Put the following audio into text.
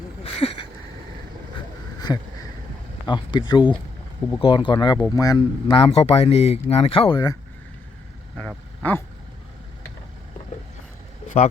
เอาปิดรูอุปกรณ์ก่อนนะครับผมไม่งั้นน้ำเข้าไปนี่งานเข้าเลยนะครับ เอา ฝาก